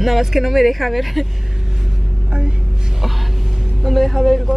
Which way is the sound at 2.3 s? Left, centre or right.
Right.